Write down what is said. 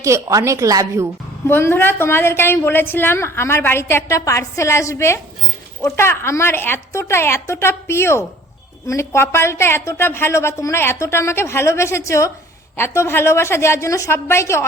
অনেক লাভ you. বন্ধুরা, তোমাদেরকে আমি বলেছিলাম আমার বাড়িতে একটা পার্সেল আসবে। ওটা আমার এতটা এতটা প্রিয়, মানে কপালটা এতটা ভালো বা তোমরা এতটা আমাকে ভালোবেসেছো, এত ভালোবাসা দেওয়ার জন্য সবাইকে।